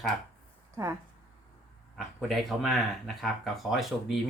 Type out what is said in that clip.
ครับ ค่ะ อ่ะผู้ใดเขามานะครับก็ขอให้โชคดี